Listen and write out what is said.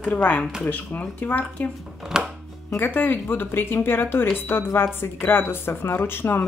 Открываем крышку мультиварки. Готовить буду при температуре 120 градусов на ручном